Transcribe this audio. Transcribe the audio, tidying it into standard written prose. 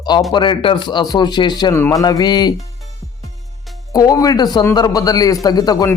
Operators association ಮನವಿ. Covid ಸಂದರ್ಭದಲ್ಲಿ ಸ್ಥಗಿತಗೊಂಡಿದ್ದ.